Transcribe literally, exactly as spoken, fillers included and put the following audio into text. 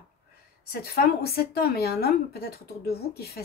Cette femme ou cet homme, il y a un homme peut-être autour de vous qui fait